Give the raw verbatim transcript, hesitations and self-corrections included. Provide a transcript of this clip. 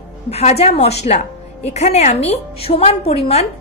ভাজা মশলা। এখানে আমি সমান পরিমাণ।